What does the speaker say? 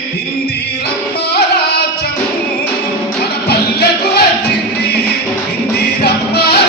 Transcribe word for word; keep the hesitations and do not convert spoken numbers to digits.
ఇందిరమ్మ రాజ్యము, మన పల్లెకు వచ్చింది ఇందిరమ్మ.